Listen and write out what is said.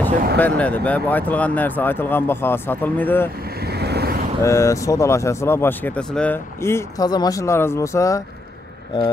Beriladi. Bu aytilgan narsa, aytilgan baho sotilmaydi. Savdolashasizlar, boshqa ketasizlar. И toza mashinalaringiz bo'lsa,